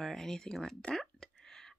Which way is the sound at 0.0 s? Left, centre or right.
Centre.